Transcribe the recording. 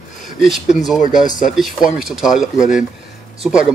Ich bin so begeistert. Ich freue mich total über den. Super gemacht.